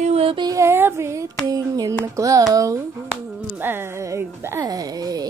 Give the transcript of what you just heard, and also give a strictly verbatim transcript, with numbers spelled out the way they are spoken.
Will be everything in the globe. Bye. Bye.